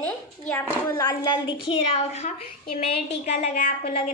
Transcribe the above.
ये आपको लाल लाल दिख ही रहा होगा, ये मैंने टीका लगाया, आपको लग।